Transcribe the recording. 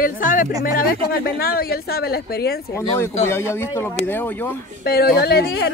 Él sabe, primera vez con el venado y él sabe la experiencia. Oh, no, y como ya había visto los videos yo. Pero yo le dije,